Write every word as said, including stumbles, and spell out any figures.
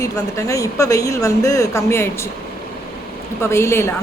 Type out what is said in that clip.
வந்துட்டேங்க. இப்போ வெயில் வந்து கம்மியாயிடுச்சு. இப்போ வெயிலே இல்லை.